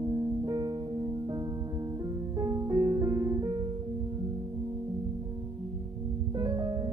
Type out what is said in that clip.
(no speech)